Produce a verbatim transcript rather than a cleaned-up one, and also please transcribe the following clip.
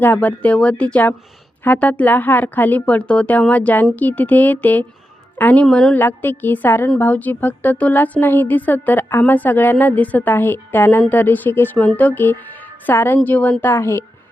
घाबरते व तिच्या हातातला हार खाली पडतो. तेव्हा जानकी तिथे येते आणि म्हणू लागते की सारण भाऊजी फक्त तुलाच नाही दिसत तर आम्हा सगळ्यांना दिसत आहे. त्यानंतर ऋषिकेश म्हणतो की सारण जिवंत आहे.